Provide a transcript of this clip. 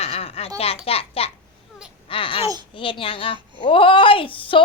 จ้า จ้า จ้า เฮ็ดหยัง เอา โอ้ย โซ